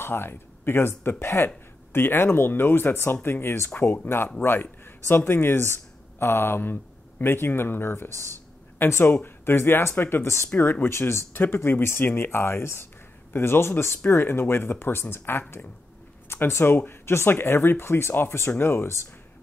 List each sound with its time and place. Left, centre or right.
0.0 s speech: left
8.1 s speech: right
8.7 s speech: left
10.5 s speech: left